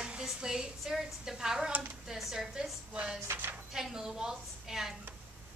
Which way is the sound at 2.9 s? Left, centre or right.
Right.